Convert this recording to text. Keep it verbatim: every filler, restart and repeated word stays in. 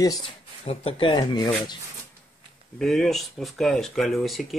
Есть вот такая мелочь. Берешь, спускаешь колесики.